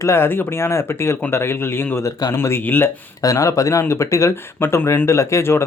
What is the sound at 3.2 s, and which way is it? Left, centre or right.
Speech, left.